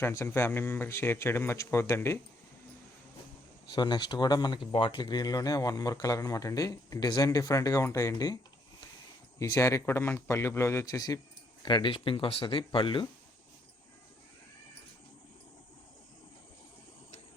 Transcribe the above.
Friends and family మెంబర్కి share చేయడం మర్చిపోవద్దండి. So next కూడా మనకి బాటిల్ గ్రీన్లోనే one more colour అనమాట అండి. డిజైన్ డిఫరెంట్గా ఉంటాయండి. ఈ శారీ కూడా మనకి పళ్ళు బ్లౌజ్ వచ్చేసి రెడ్డిష్ పింక్ వస్తుంది పళ్ళు.